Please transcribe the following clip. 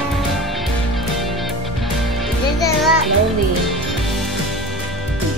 Slowly.